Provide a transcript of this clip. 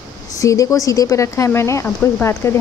सीधे को सीधे पे रखा है मैंने, आपको इस बात का।